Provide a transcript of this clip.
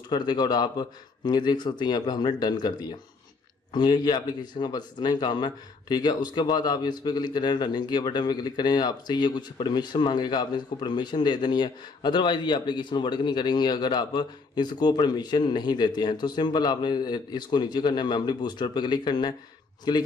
कर देगा और आप ये देख सकते हैं यहाँ पे हमने डन कर दिया। ये एप्लीकेशन का बस इतना ही काम है, ठीक है। उसके बाद आप इस पर क्लिक करें, रनिंग के बटन पे क्लिक करें, आपसे ये कुछ परमिशन मांगेगा, आपने इसको परमिशन दे देनी है, अदरवाइज ये एप्लीकेशन वर्क नहीं करेंगे अगर आप इसको परमिशन नहीं देते हैं। तो सिंपल आपने इसको नीचे करना है, मेमोरी बूस्टर पर क्लिक करना है। क्लिक।